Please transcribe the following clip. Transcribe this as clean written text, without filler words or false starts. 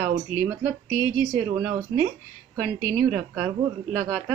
Loudly मतलब तेजी से रोना उसने कंटिन्यू रखा, वो लगातार।